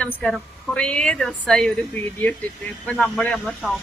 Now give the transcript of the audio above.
നമസ്കാരം. കുറേ ദിവസമായി ഒരു വീഡിയോ ഇട്ടിട്ട് ഇപ്പൊ നമ്മളെ ഷോപ്പ്.